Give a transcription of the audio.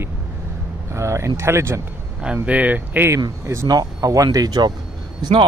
intelligent, and their aim is not a one-day job. It's not